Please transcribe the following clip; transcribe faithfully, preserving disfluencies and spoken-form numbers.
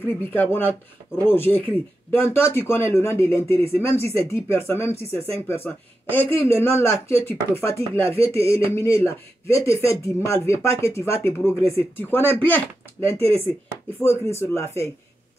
Bicarbonate rouge, j'écris. Donc toi, tu connais le nom de l'intéressé, même si c'est dix personnes, même si c'est cinq personnes. Écris le nom là que tu peux fatiguer là, veut te éliminer là, veut te faire du mal, veut pas que tu vas te progresser. Tu connais bien l'intéressé. Il faut écrire sur la feuille.